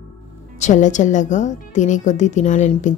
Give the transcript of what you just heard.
చల్ల చల్లగా తినే కొద్దీ తినాలనిపించింది.